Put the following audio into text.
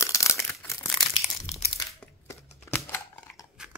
(no speech)